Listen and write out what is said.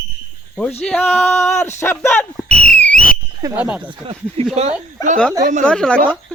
হুঁশিয়ার সাবধান। ক, ক, শালা, ক।